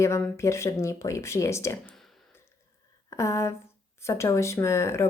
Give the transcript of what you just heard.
Wam pierwsze dni po jej przyjeździe. Zaczęłyśmy robić.